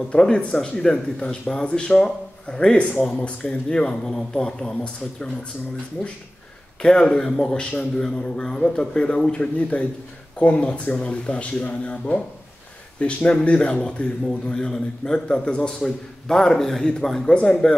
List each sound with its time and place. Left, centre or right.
0.1 s speech: left
6.8 s speech: centre